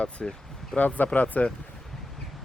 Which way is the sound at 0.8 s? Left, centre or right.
Left.